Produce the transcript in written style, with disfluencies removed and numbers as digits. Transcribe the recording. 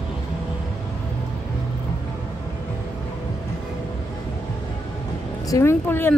Swimming pool yan.